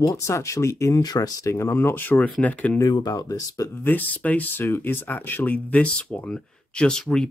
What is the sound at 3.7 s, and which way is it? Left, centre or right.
Speech, left.